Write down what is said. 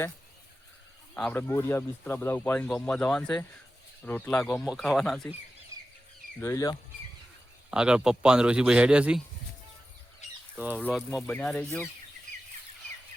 આપણે બોરિયા બિસ્તરા બધા ઉપાડીને ગામમાં જવાનું છે. રોટલા ગામમાં ખાવાના છે. જોઈ લો, આગળ પપ્પા અને રોશીભાઈ હેડ્યા છે. તો વ્લોગમાં બન્યા રહેજો.